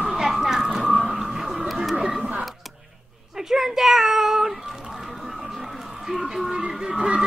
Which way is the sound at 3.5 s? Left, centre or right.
Centre.